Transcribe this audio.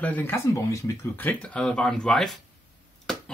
Leider den Kassenbon nicht mitgekriegt, also war im Drive.